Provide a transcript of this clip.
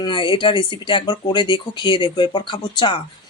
এটা রেসিপিটা একবার করে দেখো, খেয়ে দেখো। এরপর খাবো চা।